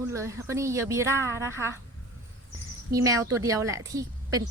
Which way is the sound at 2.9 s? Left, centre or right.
Centre.